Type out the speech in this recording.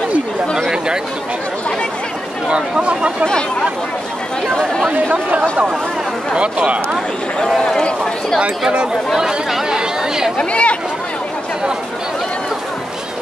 那个人家好好好，过来。你刚吃不到。吃不到啊。哎，过来。小米。